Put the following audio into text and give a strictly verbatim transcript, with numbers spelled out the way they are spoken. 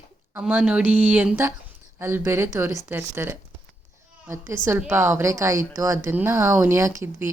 ಅಮ್ಮ ನೋಡಿ ಅಂತ ಅಲ್ಲಿ ಬೇರೆ ತೋರಿಸ್ತಾ ಇರ್ತಾರೆ. ಮತ್ತು ಸ್ವಲ್ಪ ಅವರೆಕಾಯಿ ಇತ್ತು, ಅದನ್ನು ಒಣೆ ಹಾಕಿದ್ವಿ.